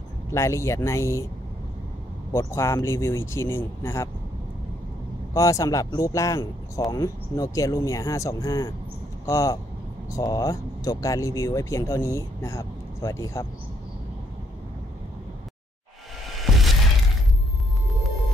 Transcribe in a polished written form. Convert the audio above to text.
รายละเอียดใน บทความรีวิวอีกทีหนึ่งนะครับ ก็สำหรับรูปร่างของ Nokia Lumia 525 ก็ ขอจบการรีวิวไว้เพียงเท่านี้นะครับ สวัสดีครับ